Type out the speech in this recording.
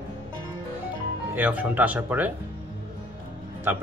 এই অপশনটা আসার পরে তারপর।